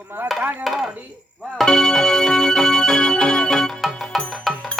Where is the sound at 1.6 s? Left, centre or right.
Centre.